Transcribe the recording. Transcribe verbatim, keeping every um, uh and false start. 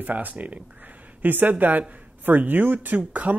Fascinating. He said that for you to come